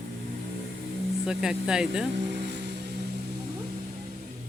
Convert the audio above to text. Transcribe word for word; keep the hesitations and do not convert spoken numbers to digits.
Sokaktaydı.